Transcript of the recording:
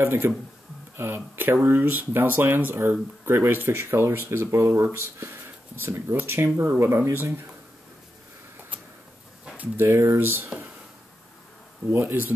Ravnica Karew's bounce lands are great ways to fix your colors. Is it Boilerworks, Simic Growth Chamber, or what I'm using? There's, what is the